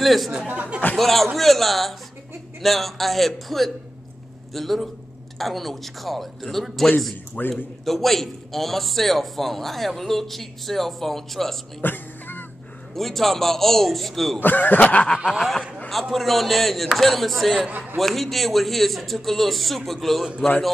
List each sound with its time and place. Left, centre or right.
0.0 s a man's voice: centre
0.5 s speech: right
0.9 s a man's voice: centre
7.3 s speech: left
7.8 s a man's voice: centre
11.8 s music: left
12.9 s a man's voice: centre
14.4 s speech: left
15.3 s a man's voice: centre
17.6 s a man's voice: right
17.9 s a man's voice: centre